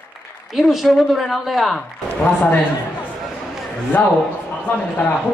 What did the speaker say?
3 segunduren aldea. Plazaren lau aldamenetara.